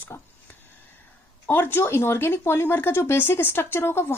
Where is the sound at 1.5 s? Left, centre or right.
Left.